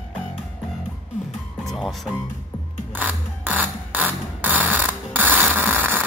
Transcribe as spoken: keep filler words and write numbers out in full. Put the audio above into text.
It's awesome.